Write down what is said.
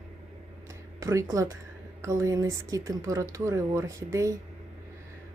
Приклад, коли низькі температури у орхідей.